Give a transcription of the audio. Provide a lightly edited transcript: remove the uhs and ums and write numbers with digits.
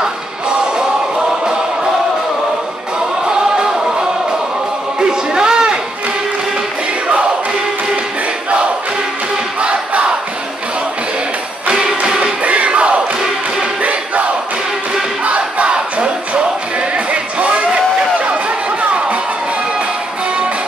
一起来！陈崇宇，给出一点尖叫声，Come on！